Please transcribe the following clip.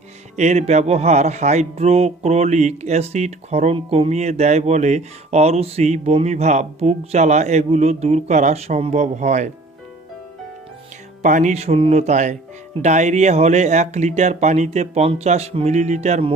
এর ব্যবহার hydrochloric acid ক্ষরণ কমিয়ে দেয় বলে অরুচি, বমিভাব, বুক জ্বালা এগুলো দূর করা সম্ভব হয়। পানি শূন্যতায় ডায়রিয়া হলে 1 লিটার পানিতে 50 মিলিলিটার।